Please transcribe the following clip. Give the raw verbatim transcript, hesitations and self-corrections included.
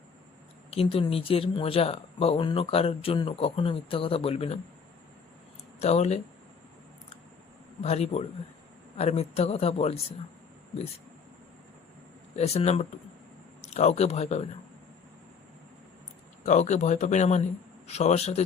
কিন্তু নিজের মজা বা অন্য কারোর জন্য কখনো মিথ্যা কথা বলবি না, তাহলে ভারী পড়বে। আর মিথ্যা কথা বলিস না বেশি। Lesson number two, কাউকে ভয় পাবে না। কাউকে ভয় পাবে না মানে সবার সাথে।